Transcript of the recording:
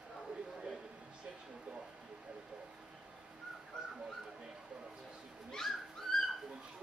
We've created an exceptional diet for your cattle dog. Customising advanced products to suit the needs of your pet will ensure.